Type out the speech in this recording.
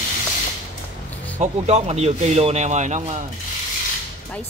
Hút cú chót mà đi vừa kỳ luôn em ơi, nó không.